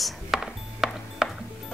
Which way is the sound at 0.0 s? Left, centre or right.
Centre.